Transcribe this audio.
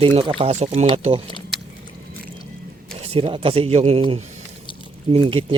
Din nakapasok ang mga to. Sira kasi yung minggit niya.